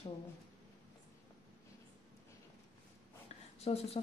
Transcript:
Sources of